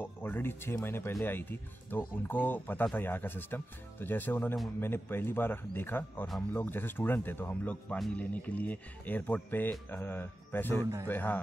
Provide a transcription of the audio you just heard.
Already 6 महीने पहले आई थी, तो उनको पता था यहाँ का सिस्टम। तो जैसे उन्होंने, मैंने पहली बार देखा और हम लोग जैसे स्टूडेंट थे तो हम लोग पानी लेने के लिए एयरपोर्ट पे पैसे, हाँ।